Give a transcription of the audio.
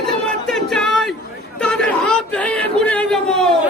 মারতে চাই তাদের হাত ভেঙে ঘুরিয়ে দেবো।